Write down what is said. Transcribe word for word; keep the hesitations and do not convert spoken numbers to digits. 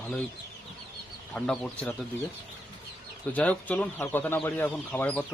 ভালোই ঠান্ডা পড়ছে রাতের দিকে। তো যাই হোক, চলুন আর কথা না বাড়িয়ে এখন খাবারের পত্র।